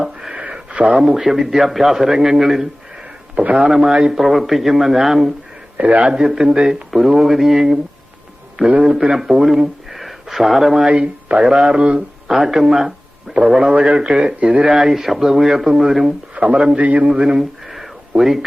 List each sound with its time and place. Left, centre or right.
0.0 s a sound: centre
0.7 s speech: right
1.0 s a man's voice: centre
3.3 s a man's voice: right
3.7 s a man's voice: centre
5.7 s a man's voice: right
6.1 s a man's voice: centre
6.9 s a man's voice: centre
8.8 s speech: centre
11.0 s speech: right
11.4 s speech: centre
13.6 s a man's voice: right
16.8 s a man's voice: right
17.1 s speech: centre